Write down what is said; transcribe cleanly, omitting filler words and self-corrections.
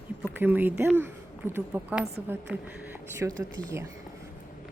І поки ми йдемо, буду показувати, що тут є.